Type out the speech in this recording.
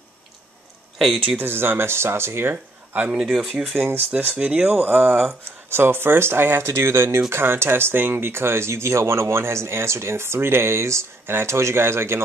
Hey YouTube, this is iMaster Sasa here. I'm going to do a few things this video. So first I have to do the new contest thing because Yu-Gi-Oh! 101 hasn't answered in 3 days, and I told you guys I'd get